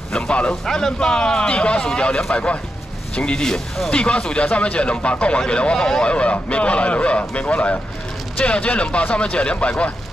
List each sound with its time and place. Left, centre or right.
0.1 s a man's voice: centre
3.9 s speech: left